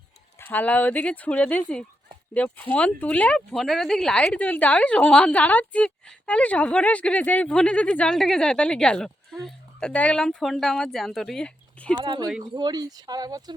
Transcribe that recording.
থালা ওদিকে ছুঁড়ে দিয়েছি, দিয়ে ফোন তুলে ফোনের ওদিকে লাইট জ্বলতে আমি সমান দাঁড়াচ্ছি, তাহলে সর্বনাশ করে যাই, ফোনে যদি জল ঢেকে যায় তাহলে গেল। তা দেখলাম ফোনটা আমার জ্যান্ত রইয়ে কিছু হয়নি। ঘড়ি সারা বছর।